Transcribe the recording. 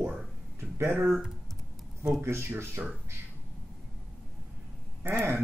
To better focus your search. And